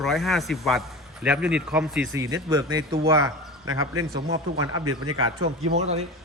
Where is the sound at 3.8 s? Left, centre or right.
Right.